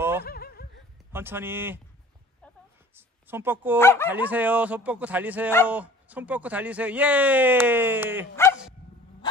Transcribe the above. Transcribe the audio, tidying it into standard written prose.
천천히. 손 뻗고 달리세요. 손 뻗고 달리세요. 손 뻗고 달리세요. 예!